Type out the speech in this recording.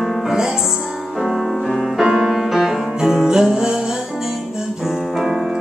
Lesson in learning the blues.